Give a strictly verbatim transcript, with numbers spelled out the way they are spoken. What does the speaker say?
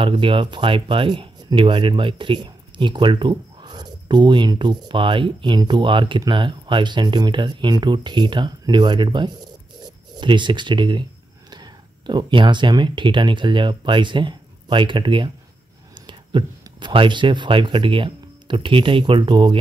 दिया five pi divided by three equal to two into pi into r कितना है five centimeter into theta divided by three sixty degree। तो यहाँ से हमें थीटा निकल जाएगा, पाई से पाई कट गया, तो फाइव से फाइव कट गया, तो theta equal to हो गया।